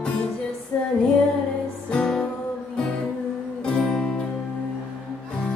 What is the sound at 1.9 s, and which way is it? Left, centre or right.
Music, centre.